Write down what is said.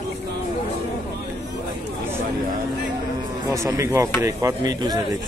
Nosso amigo Valquírio aí, 4.200 aí.